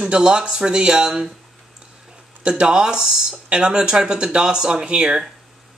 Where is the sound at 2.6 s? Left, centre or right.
Right.